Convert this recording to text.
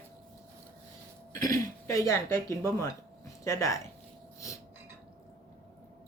ไก่ย่านไก่กินบ่หมดจะได้